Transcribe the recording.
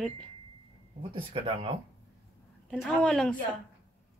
Buti si Kadangaw. Tanawa lang sa.